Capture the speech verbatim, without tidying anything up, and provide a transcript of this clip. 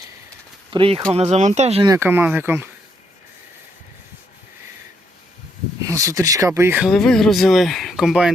Приїхав на завантаження камазиком. З утрічка поїхали, вигрузили. Комбайн.